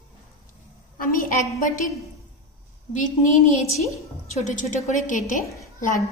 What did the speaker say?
আমি এক বাটি বিট নিয়ে নিয়েছি ছোট ছোট করে কেটে। লাগবে।